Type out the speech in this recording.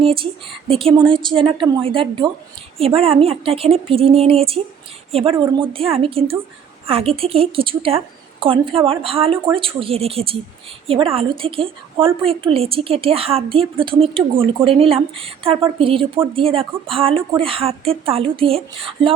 নিয়েছি, দেখে মনে হচ্ছে যেন একটা ময়দার ডো. এবার আমি একটা এখানে পিঁড়ি নিয়ে নিয়েছি। এবার ওর মধ্যে আমি কিন্তু আগে থেকেই কিছুটা কর্নফ্লাওয়ার ভালো করে ছড়িয়ে রেখেছি। এবার আলু থেকে অল্প একটু লেচি কেটে হাত দিয়ে প্রথমে একটু গোল করে নিলাম। তারপর পিঁড়ির উপর দিয়ে দেখো ভালো করে হাতের তালু দিয়ে।